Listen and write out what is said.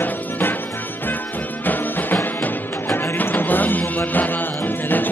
La ritrovammo, parlava al telefono.